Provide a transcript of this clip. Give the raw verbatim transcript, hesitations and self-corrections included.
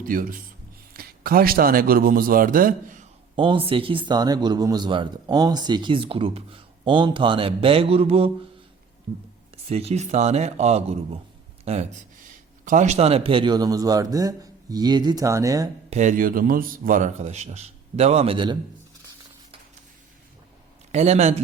Diyoruz. Kaç tane grubumuz vardı? on sekiz tane grubumuz vardı. on sekiz grup. on tane B grubu, sekiz tane A grubu. Evet. Kaç tane periyodumuz vardı? yedi tane periyodumuz var arkadaşlar. Devam edelim. Element.